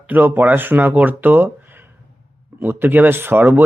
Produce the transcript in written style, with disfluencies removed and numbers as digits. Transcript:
পড়াশোনা করত। উত্তর কী হবে?